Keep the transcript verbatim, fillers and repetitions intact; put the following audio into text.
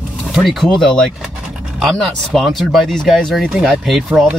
Pretty cool though. Like, I'm not sponsored by these guys or anything. I paid for all this.